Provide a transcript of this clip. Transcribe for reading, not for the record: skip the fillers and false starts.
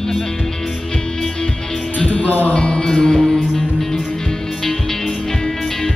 Tout au bord de l'eau.